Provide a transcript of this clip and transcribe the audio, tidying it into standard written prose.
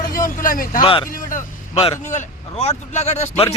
जेवण तुला मी 10 किलोमीटर निघाले, रॉड तुटला गाडी. बरं.